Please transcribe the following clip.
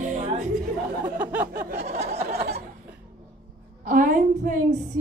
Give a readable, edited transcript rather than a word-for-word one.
I'm playing.